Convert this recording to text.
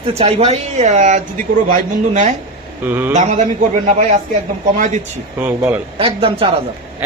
চাই ভাই, যদি কোনো ভাই বন্ধু নেয়, দামাদামি করবেন না ভাই, আজকে একদম কমায় দিচ্ছি। বলেন। একদম 4000।